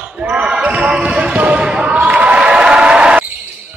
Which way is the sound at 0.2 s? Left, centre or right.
Right.